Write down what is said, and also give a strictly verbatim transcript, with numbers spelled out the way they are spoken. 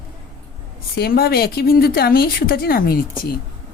সেমভাবে একই বিন্দুতে আমি সুতাটি নামিয়ে নিচ্ছি।